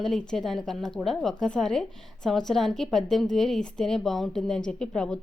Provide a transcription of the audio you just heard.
ఇచ్చేదానికన్నా కూడా ఒక్కసారి సంవత్సరానికి 18,000 ఇస్తేనే బాగుంటుంది అని చెప్పి ప్రభుత్వం.